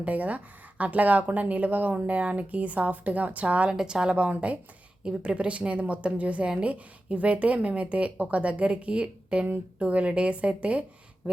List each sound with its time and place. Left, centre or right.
0.0 s speech: right
3.8 s a woman's voice: centre